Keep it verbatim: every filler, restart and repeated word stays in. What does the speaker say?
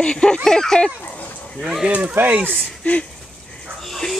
You're gonna get in the face.